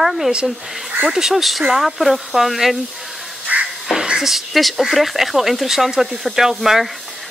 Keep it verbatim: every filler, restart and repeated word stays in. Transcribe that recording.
Is. En ik word er zo slaperig van. En het is, het is oprecht echt wel interessant wat hij vertelt, maar...